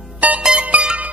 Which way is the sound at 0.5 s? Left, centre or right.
Right.